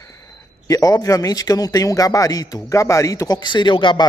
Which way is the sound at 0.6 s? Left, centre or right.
Left.